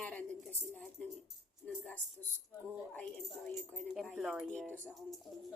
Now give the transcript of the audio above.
Din kasi lahat ng gastos ko ay employer ko ay nagbayad Employer. Dito sa Hong Kong.